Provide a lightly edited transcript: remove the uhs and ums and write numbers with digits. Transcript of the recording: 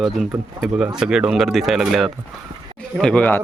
अजून पण. हे बघा, सगळे डोंगर दिसायला लागले आता. हे बघा.